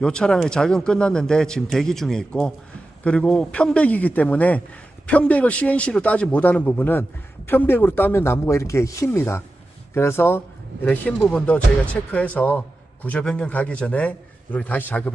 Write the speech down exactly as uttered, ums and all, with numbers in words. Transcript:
요 차량의 작업 끝났는데 지금 대기 중에 있고, 그리고 편백이기 때문에 편백을 씨엔씨로 따지 못하는 부분은 편백으로 따면 나무가 이렇게 힙니다. 그래서 이렇게 흰 부분도 저희가 체크해서 구조 변경 가기 전에 이렇게 다시 작업을.